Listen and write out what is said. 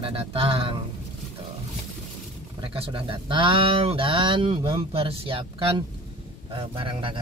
Datang gitu. Mereka sudah datang dan mempersiapkan barang dagangan.